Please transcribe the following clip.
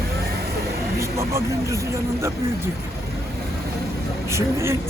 Biz Baba Gündüz'ün yanında büyüdük. Şimdi ilk